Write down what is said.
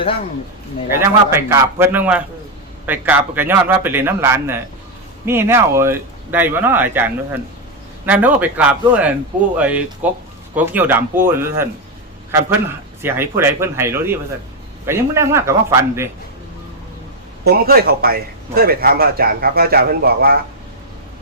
ทั้งใน ก็ยังว่าไปกราบเพิ่นนึงว่า ไปกราบก็ย้อนว่าไปเล่นน้ำหลานน่ะ มีแนวได้บ่เนาะอาจารย์ว่าซั่น นั่นเด้อไปกราบด้วยนั่นปู่ไอ้กกเหี่ยวดำปู่ว่าซั่น คันเพิ่นเสียให้ผู้ใดเพิ่นให้โลดว่าซั่นก็ยังบ่นั่งมาก็มาฝันเด้ ผมเคยเข้าไป เคยไปถามพระอาจารย์ครับ พระอาจารย์เพิ่นบอกว่า